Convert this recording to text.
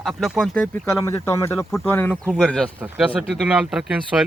आपल्या कोणत्याही पिकाला म्हणजे टोमॅटोला फुटवा निघणं खूप गरजेचं असतं. त्यासाठी तुम्ही अल्ट्राकेन सॉईल.